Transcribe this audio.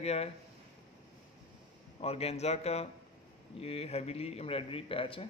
गया है। ऑर्गेन्जा का ये heavily embroidery patch है।